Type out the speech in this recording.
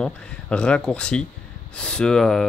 raccourci ce